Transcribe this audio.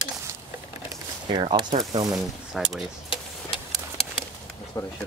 Here, I'll start filming sideways. That's what I should.